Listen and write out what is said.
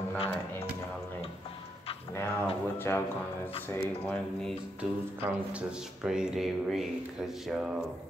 Not in y'all lane. Now what y'all gonna say when these dudes come to spray they raid? Cause y'all.